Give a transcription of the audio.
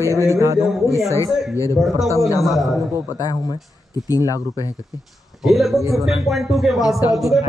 ये भी दिखा दूँ इस साइड, ये देखो प्रथम इनाम आप सभी को बताया हूँ मैं कि 3 लाख रुपए है करके। ये लगभग 15.2 के पास पहुंच चुके।